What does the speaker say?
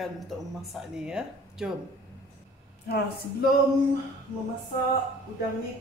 Untuk memasak ni ya. Jom. Sebelum memasak udang ni,